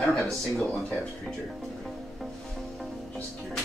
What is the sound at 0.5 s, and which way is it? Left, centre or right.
Speech, centre.